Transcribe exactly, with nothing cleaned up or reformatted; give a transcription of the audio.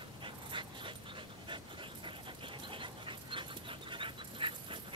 (no speech)